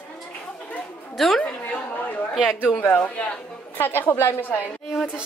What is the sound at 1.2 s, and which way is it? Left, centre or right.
Speech, centre.